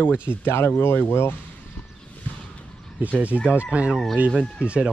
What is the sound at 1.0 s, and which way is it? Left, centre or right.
Speech, left.